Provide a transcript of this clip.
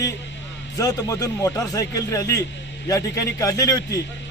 जतमधून motorcycle rally या ठिकाणी काढलेली होती.